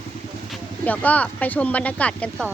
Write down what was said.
เดี๋ยวก็ไปชมบรรยากาศกันต่อ